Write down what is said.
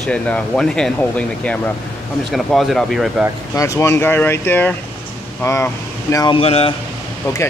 And one hand holding the camera. I'm just gonna pause it. I'll be right back. That's one guy right there. Now I'm gonna go catch.